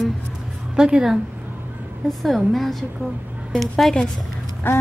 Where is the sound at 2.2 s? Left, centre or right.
Centre.